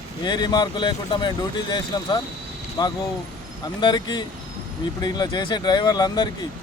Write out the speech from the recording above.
ఏ remark లేకుండా మేము డ్యూటీలు చేసినాం సార్. మాకు అందరికీ ఇప్పుడు ఇలా చేసే డ్రైవర్లందరికీ.